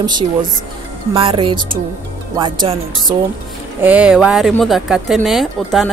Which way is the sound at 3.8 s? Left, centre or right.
Centre.